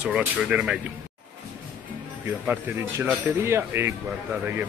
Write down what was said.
Lo faccio vedere meglio. Qui la parte di gelateria e guardate che